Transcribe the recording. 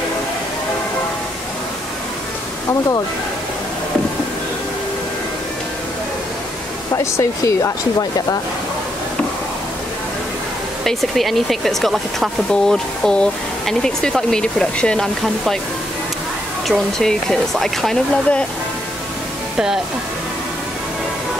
Oh my god. That is so cute. I actually won't get that. Basically anything that's got like a clapperboard or anything to do with like media production, I'm kind of like drawn to because I kind of love it, but